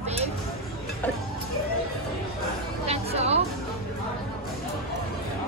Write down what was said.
Big. That's all.